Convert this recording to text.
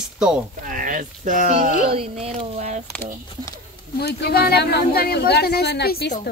Pisto, dinero, basto. Muy como le preguntan, ¿vos tenés pisto?